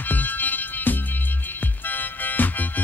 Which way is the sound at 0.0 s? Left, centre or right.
Left.